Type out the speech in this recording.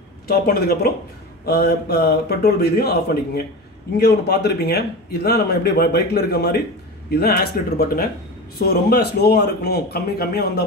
Stop பண்ணதுக்கப்புறம் petrol இதையும் of பண்ணிக்கோங்க. இங்கே ஒன்று பார்த்துருப்பீங்க, இதுதான் நம்ம எப்படி பைக்கில் இருக்க மாதிரி இதுதான் ஆக்சிலேட்டர் பட்டனை. ஸோ ரொம்ப ஸ்லோவாக இருக்கணும், கம்மியாக வந்தால்.